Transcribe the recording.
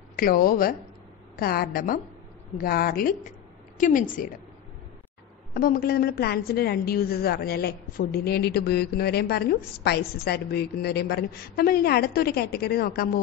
Clove, cardamom, garlic, cumin seed. അപ്പോൾ മക്കളെ, നമ്മൾ പ്ലാന്റ്സിന്റെ രണ്ട് യൂസസ് പറഞ്ഞല്ലേ? ഫുഡിന് വേണ്ടിയിട്ട് ഉപയോഗിക്കുന്നവരെയും പറഞ്ഞു, സ്പൈസസ് ആയിട്ട് ഉപയോഗിക്കുന്നവരെയും പറഞ്ഞു. നമ്മൾ ഇനി അടുത്തൊരു കാറ്റഗറി നോക്കാൻ.